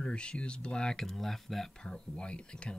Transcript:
Her shoes black and left that part white, and it kind of